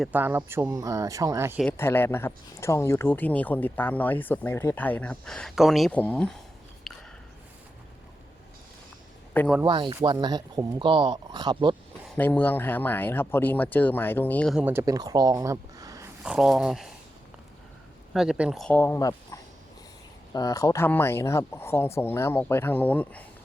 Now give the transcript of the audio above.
ติดตามรับชมช่อง RKF Thailand นะครับ ช่อง YouTube ที่มีคนติดตามน้อยที่สุดในประเทศไทยนะครับ ก็วันนี้ผม เป็นวันว่างอีกวันนะฮะ ผมก็ขับรถในเมืองหาหมายนะครับ พอดีมาเจอหมายตรงนี้ก็คือมันจะเป็นคลองนะครับ คลอง น่าจะเป็นคลองแบบ เขาทำใหม่นะครับ คลองส่งน้ำออกไปทางนู้น